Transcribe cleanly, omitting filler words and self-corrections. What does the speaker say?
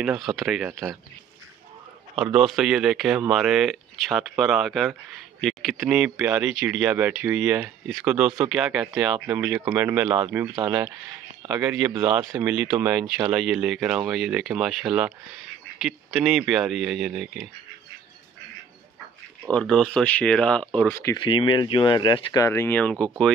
ना ख़तरा ही रहता है। और दोस्तों ये देखें हमारे छत पर आकर ये कितनी प्यारी चिड़िया बैठी हुई है। इसको दोस्तों क्या कहते हैं आपने मुझे कमेंट में लाजमी बताना है। अगर ये बाज़ार से मिली तो मैं इंशाल्लाह ये लेकर आऊँगा। ये देखें माशाल्लाह कितनी प्यारी है, ये देखें। और दोस्तों शेरा और उसकी फ़ीमेल जो है रेस्ट कर रही हैं, उनको कोई।